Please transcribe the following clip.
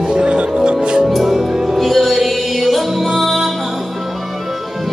Говорила мама.